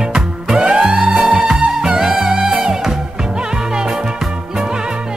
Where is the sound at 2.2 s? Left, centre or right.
Centre.